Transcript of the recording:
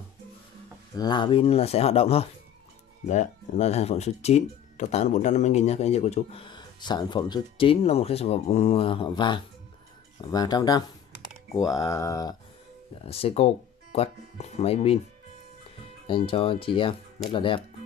Là pin là sẽ hoạt động thôi. Đấy là sản phẩm số 9, cho 8 450.000 nha các anh chị cô chú. Sản phẩm số 9 là một cái sản phẩm vàng, vàng trăm trăm của Seiko quát máy pin dành cho chị em, rất là đẹp.